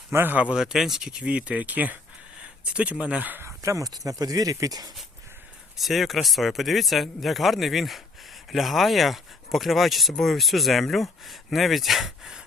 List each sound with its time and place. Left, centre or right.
0.1 s speech: right
0.5 s speech: centre; by 3.4 s right
3.4 s speech: right
5.7 s speech: centre